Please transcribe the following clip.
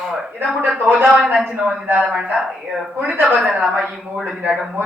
ಇದ ಮುಟ್ಟ ತೋಜಾವನಿ ನಂಚಿನ ಒಂಜಿ ದಾದ ಪಂಡ ಕುಣಿತ ಭಜನೆ ನಮ್ಮ ಈ ಮೂಡು.